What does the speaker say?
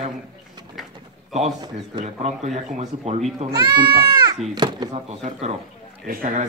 Tos, de pronto ya como ese polvito, una disculpa si empiezo a toser, pero.